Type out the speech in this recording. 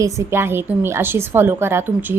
Recipe आहे, तुम्ही अशीच फॉलो करा तुमची.